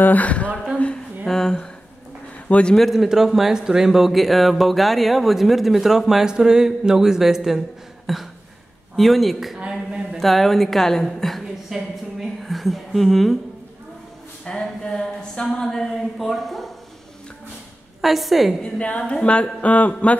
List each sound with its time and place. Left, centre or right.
0.0 s speech: left
1.2 s speech: centre
2.4 s speech: left
2.7 s speech: centre
9.6 s a woman's voice: centre
10.1 s speech: centre
14.4 s speech: centre
18.0 s speech: centre
18.6 s speech: centre